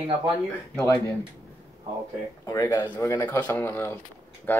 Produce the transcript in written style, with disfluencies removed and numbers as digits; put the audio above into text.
Hang up on you? No, I didn't. Oh, okay. Alright, guys, we're gonna call someone else. Guys.